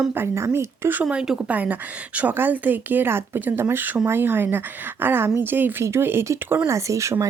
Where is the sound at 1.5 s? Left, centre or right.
Right.